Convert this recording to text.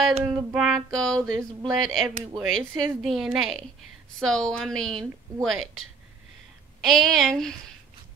In the Bronco, there's blood everywhere. It's his DNA. So, I mean, what? And